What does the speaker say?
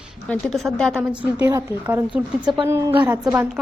आणि तिथं सध्या आता माझी चुलती राहते, कारण चुलतीचं पण घराचं बांधकाम.